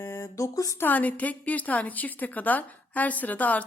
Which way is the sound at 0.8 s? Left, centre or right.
Left.